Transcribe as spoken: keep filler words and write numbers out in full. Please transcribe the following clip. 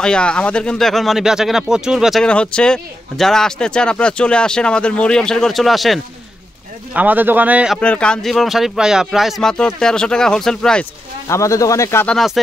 আমাদের কিন্তু এখন মানে বেচা কেনা, প্রচুর বেচা কেনা হচ্ছে। যারা আসতে চান আপনারা চলে আসেন আমাদের মরিয়ম শাড়ি করে চলে আসেন। আমাদের দোকানে আপনার কাঞ্জিবরম শাড়ি প্রাইস মাত্র তেরোশো টাকা হোলসেল প্রাইস। আমাদের দোকানে কাতান আছে।